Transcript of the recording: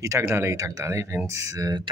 I tak dalej, i tak dalej, więc.